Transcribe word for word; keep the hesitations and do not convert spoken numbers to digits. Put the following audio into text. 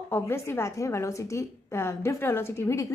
Obviously बात है, velocity, drift velocity भी डिक्रीज।